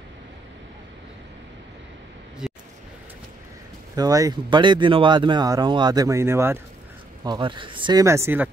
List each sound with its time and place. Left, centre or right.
3.9 s speech: centre